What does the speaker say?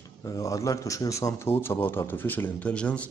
I'd like to share some thoughts about artificial intelligence.